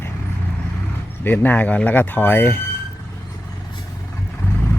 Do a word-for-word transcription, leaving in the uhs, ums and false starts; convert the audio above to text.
เดินหน้าก่อนแล้วก็ถอย